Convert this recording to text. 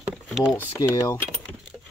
Bolt scale.